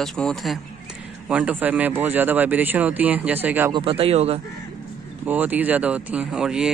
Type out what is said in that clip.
Smooth है। 125 में बहुत ज़्यादा वाइब्रेशन होती हैं, जैसे कि आपको पता ही होगा, बहुत ही ज़्यादा होती हैं। और ये।